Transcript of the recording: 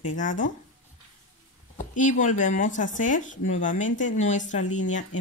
Pegado y volvemos a hacer nuevamente nuestra línea.